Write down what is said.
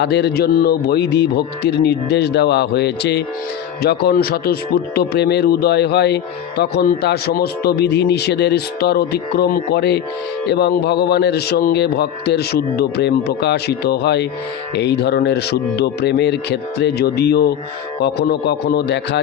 তাদের জন্য বৈধি ভক্তির নির্দেশ দেওয়া হয়েছে। যখন স্বতঃস্ফূর্ত প্রেমের উদয় হয়, তখন তা সমস্ত বিধিনিষেধের স্তর অতিক্রম করে এবং ভগবানের সঙ্গে ভক্তের শুদ্ধ প্রেম প্রকাশিত হয়। এই ধরনের শুদ্ধ প্রেমের ক্ষেত্রে যদিও কখনো কখনো দেখা